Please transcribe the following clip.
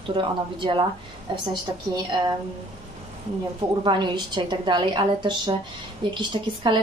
Który ona wydziela, w sensie taki, nie wiem, po urwaniu liścia i tak dalej, ale też jakieś takie.